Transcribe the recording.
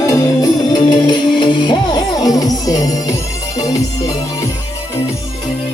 Exclusive. Exclusive.